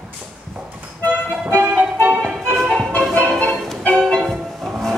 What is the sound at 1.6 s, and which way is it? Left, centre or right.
Music, right.